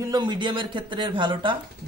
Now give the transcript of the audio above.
বিভিন্ন মিডিয়ামের ক্ষেত্রে এর ভ্যালুটা।